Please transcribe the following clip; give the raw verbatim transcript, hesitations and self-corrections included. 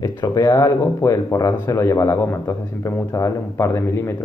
estropea algo, pues el porrazo se lo lleva a la goma. Entonces siempre me gusta darle un par de milímetros.